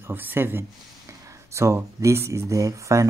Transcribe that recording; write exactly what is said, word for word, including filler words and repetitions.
Of seven. So this is the final.